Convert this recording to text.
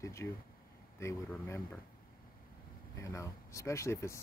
You, they would remember. You know, especially if it's